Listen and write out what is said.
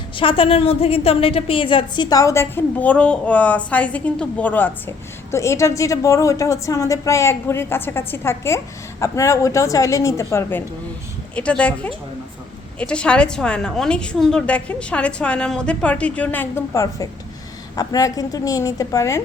7 আনার মধ্যে কিন্তু আমরা এটা পেয়ে যাচ্ছি। তাও দেখেন বড় সাইজে কিন্তু বড় আছে। তো এটার যেটা বড় ওটা হচ্ছে আমাদের প্রায় 1 ভরির কাছাকাছি থাকে। আপনারা ওইটাও চাইলে নিতে পারবেন। এটা দেখেন, এটা 6.5 আনা, অনেক সুন্দর। দেখেন 6.5 আনার মধ্যে পার্টির জন্য একদম পারফেক্ট। আপনারা কিন্তু নিয়ে নিতে পারেন।